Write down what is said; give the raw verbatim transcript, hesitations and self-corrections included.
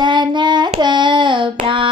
ಜನಕ.